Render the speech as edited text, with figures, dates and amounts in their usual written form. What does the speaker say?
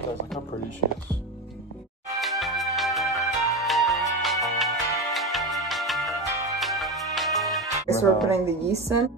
Guys, look how pretty she is. So we're putting the yeast in.